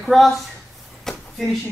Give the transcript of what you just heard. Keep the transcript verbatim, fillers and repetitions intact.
Cross, finishing.